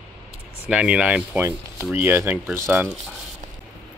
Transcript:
It's 99.3, I think, percent.